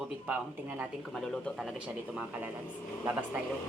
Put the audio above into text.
Tubig pa, oh. Tingnan natin kung maluluto talaga siya dito mga kalalabs. Labas tayo.